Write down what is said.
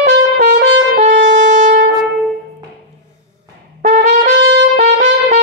(no speech)